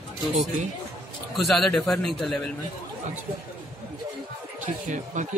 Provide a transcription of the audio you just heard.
तो ओके, कुछ ज़्यादा डिफर नहीं था लेवल में। अच्छा, ठीक है। बाकी।